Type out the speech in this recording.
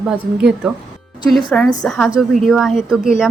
भाजून घेतो. Actually friends, हा जो व्हिडिओ आहे तो गेल्या